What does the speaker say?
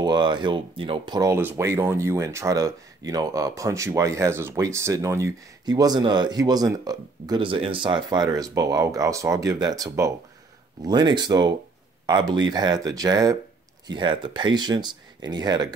He'll, you know, put all his weight on you and try to, you know, punch you while he has his weight sitting on you. He wasn't good as an inside fighter as Bowe. So I'll give that to Bowe. Lennox, though, I believe had the jab, he had the patience, and he had a